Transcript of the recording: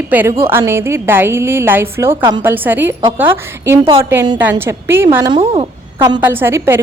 పెరుగు అనేది డైలీ లైఫ్లో కంపల్సరీ ఒక ఇంపార్టెంట్ అని చెప్పి మనము కంపల్సరీ పెరుగు.